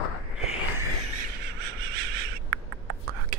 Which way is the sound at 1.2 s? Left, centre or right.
Right.